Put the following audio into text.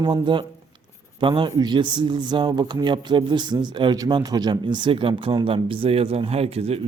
Zamanda bana ücretsiz yıldızname bakımı yaptırabilirsiniz. Ercüment Hocam Instagram kanalından bize yazan herkese